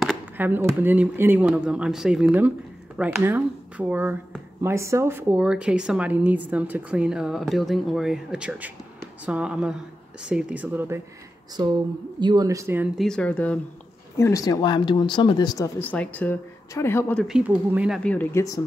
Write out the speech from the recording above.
Haven't opened any one of them. I'm saving them right now for myself or in case somebody needs them to clean a building or a church. So I'm gonna save these a little bit. So you understand, you understand why I'm doing some of this stuff. It's like to try to help other people who may not be able to get some.